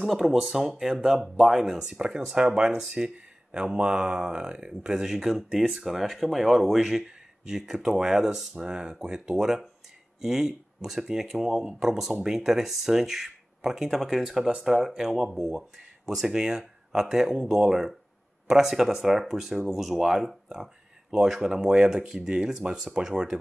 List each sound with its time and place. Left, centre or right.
0.0 s speech: centre